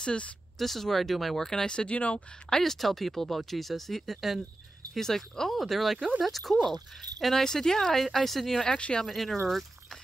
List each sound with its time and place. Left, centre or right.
0.0 s speech: left
0.6 s speech: centre; by 2.0 s left
2.0 s speech: left
2.5 s speech: centre
7.4 s speech: centre
8.6 s speech: left
9.1 s speech: centre